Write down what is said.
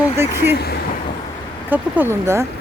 Yoldaki kapı kolunda.